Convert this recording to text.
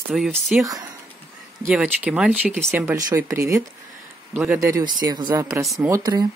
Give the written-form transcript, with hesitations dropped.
Приветствую всех, девочки, мальчики, всем большой привет. Благодарю всех за просмотры.